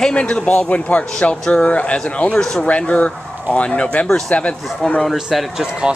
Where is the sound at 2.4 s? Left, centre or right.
Centre.